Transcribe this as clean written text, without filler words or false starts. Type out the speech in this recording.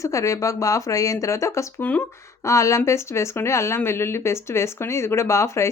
కరివేపాకు బాగా ఫ్రై అయిన తర్వాత ఒక స్పూను అల్లం పేస్ట్ వేసుకోండి. అల్లం వెల్లుల్లి పేస్ట్ వేసుకొని ఇది కూడా బాగా ఫ్రై.